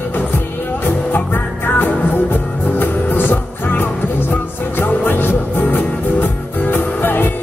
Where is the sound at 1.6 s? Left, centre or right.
Left.